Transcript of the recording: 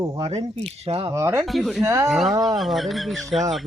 Horn পীর সাহেব। Horn পীর সাহেব? হ্যাঁ, হরেন পীর সাহেব।